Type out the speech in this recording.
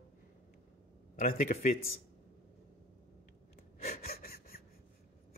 I don't think it fits.